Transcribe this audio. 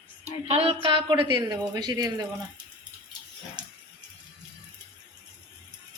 হালকা করে তেল দেবো, বেশি তেল দেবো না।